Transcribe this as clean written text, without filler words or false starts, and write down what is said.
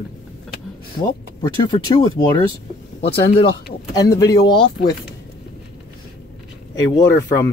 Well, we're 2 for 2 with waters. Let's end the video off with a water from